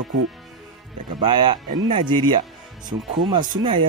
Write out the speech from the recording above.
Daga baya 'yan Najeriya sun koma suna.